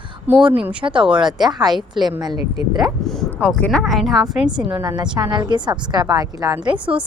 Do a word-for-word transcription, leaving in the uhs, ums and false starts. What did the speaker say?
ಮೂರು ನಿಮಿಷ ತೊಗೊಳತ್ತೆ ಹೈ ಫ್ಲೇಮಲ್ಲಿ ಇಟ್ಟಿದ್ರೆ, ಓಕೆನಾ? ಆ್ಯಂಡ್ ಹಾಂ ಫ್ರೆಂಡ್ಸ್, ಇನ್ನು ನನ್ನ ಚಾನಲ್ಗೆ ಸಬ್ಸ್ಕ್ರೈಬ್ ಆಗಿಲ್ಲ ಅಂದರೆ ಸೊ.